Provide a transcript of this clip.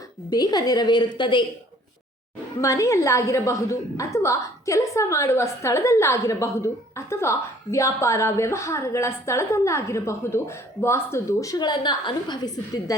ಬೇಗ ನೆರವೇರುತ್ತದೆ. ಮನೆಯಲ್ಲಾಗಿರಬಹುದು ಅಥವಾ ಕೆಲಸ ಮಾಡುವ ಸ್ಥಳದಲ್ಲಾಗಿರಬಹುದು ಅಥವಾ ವ್ಯಾಪಾರ ವ್ಯವಹಾರಗಳ ಸ್ಥಳದಲ್ಲಾಗಿರಬಹುದು, ವಾಸ್ತು ದೋಷಗಳನ್ನು ಅನುಭವಿಸುತ್ತಿದ್ದರೆ.